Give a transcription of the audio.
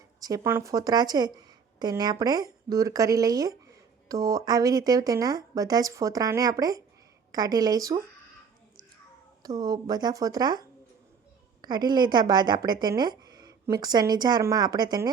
જે પણ ફોતરા છે તેને આપણે દૂર કરી લઈએ. તો આવી રીતે તેના બધા જ ફોતરાને આપણે કાઢી લઈશું. તો બધા ફોતરા કાઢી લીધા બાદ આપણે તેને મિક્સરની જારમાં આપણે તેને